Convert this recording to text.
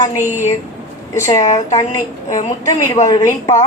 தன்னை முத்தமிடுபவர்களின்.